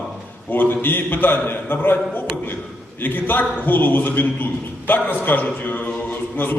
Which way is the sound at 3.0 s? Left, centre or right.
Left.